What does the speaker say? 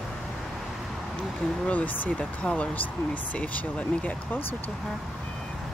You can really see the colors. Let me see if she'll let me get closer to her.